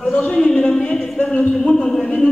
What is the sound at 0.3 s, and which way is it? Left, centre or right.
Music, centre.